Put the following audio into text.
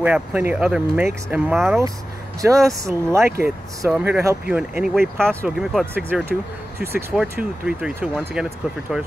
We have plenty of other makes and models just like it. So I'm here to help you in any way possible. Give me a call at 602-264-2332. Once again, it's Clifford Torres.